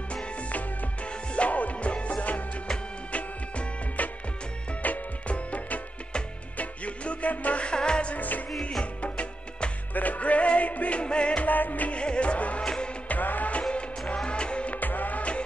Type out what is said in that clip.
Lord knows I do. You look at my eyes and see that a great big man like me has been.